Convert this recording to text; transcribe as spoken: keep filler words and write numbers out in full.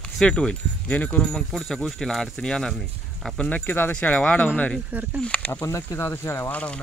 Set होईल, जेणेकरून मग पुढच्या गोष्टीला अडचणी येणार नाही. आपण नक्कीच आता शेळ्या वाढवणार आहे, आपण नक्कीच आता शेळ्या वाढवणार.